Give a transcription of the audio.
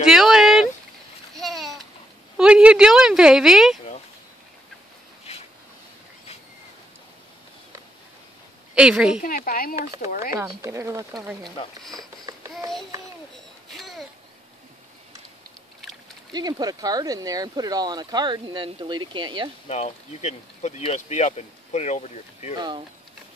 Doing? What are you doing, baby? You know? Avery. Can I buy more storage? Mom, get her to look over here. No. You can put a card in there and put it all on a card and then delete it, can't you? No, you can put the USB up and put it over to your computer. Oh.